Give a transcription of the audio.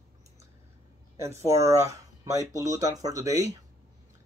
And for my pulutan for today,